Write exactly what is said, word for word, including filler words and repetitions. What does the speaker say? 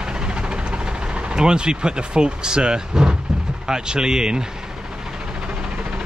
And once we put the forks uh, actually in,